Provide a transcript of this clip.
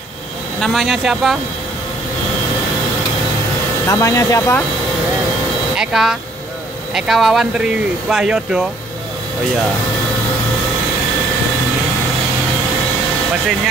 Namanya siapa? Namanya siapa? Eka. Eka Wawan Tri Wahyodo. Oh iya. Mesinnya.